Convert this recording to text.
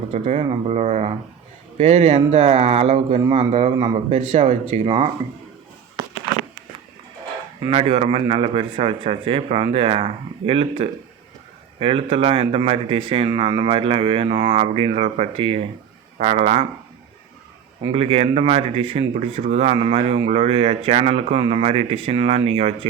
கொடுத்துட்டு நம்மளோட பேர் எந்த அளவுக்கு வேணுமோ அந்த அளவுக்கு நம்ம பெருசாக வச்சுக்கலாம். முன்னாடி வர மாதிரி நல்லா பெருசாக வச்சாச்சு. இப்போ வந்து எழுத்தெல்லாம் எந்த மாதிரி டிசைன் அந்த மாதிரிலாம் வேணும் அப்படின்றத பற்றி பார்க்கலாம். உங்களுக்கு எந்த மாதிரி டிசைன் பிடிச்சிருக்குதோ அந்த மாதிரி உங்களுடைய சேனலுக்கும் இந்த மாதிரி டிசைன்லாம் நீங்கள் வச்சு.